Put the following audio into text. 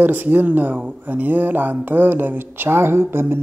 ሲል ነው። እኔ ለአንተ ለብቻህ።